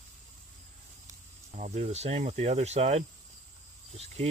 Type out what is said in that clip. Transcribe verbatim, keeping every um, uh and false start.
And I'll do the same with the other side. Just keep